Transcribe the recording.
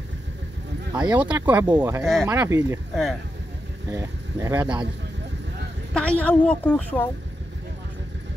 Aí é outra coisa boa, é maravilha. É. É verdade. Tá aí a lua com o sol.